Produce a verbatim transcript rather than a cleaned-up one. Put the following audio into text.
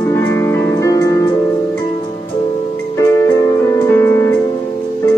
(no speech)